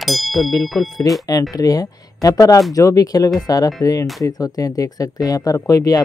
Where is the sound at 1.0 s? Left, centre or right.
Left.